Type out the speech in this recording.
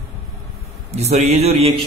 Sorry ये जो reaction.